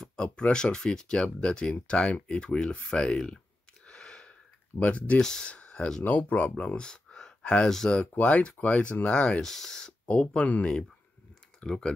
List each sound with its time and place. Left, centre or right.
0.0 s speech: centre
3.8 s a sound: centre
5.5 s speech: left
6.0 s speech: left
6.8 s a sound: centre
8.1 s speech: left
9.4 s speech: centre; by 10.7 s left
11.6 s speech: centre